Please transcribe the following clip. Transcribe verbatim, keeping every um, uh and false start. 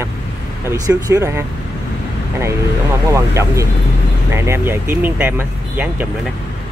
Nó bị xước xíu rồi ha. Cái này cũng không có quan trọng gì. Này anh em về kiếm miếng tem á, dán chùm lên đây.